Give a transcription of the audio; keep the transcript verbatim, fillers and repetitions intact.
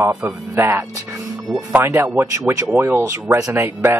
Off of that. Find out which, which oils resonate best.